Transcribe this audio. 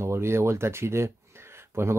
Volví de vuelta a Chile, pues me